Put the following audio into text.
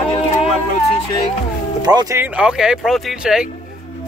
I need to take my protein shake. The protein, okay, protein shake.